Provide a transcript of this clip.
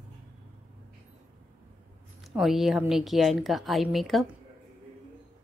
और ये हमने किया इनका आई मेकअप।